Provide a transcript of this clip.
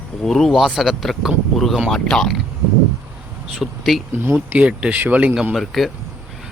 ஒரு வாசகத்திற்கும் உருக மாட்டார். சுற்றி 108 சிவலிங்கம் இருக்குது.